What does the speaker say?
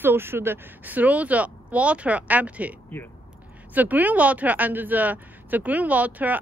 Should throw the water empty. Yeah. The green water and the green water.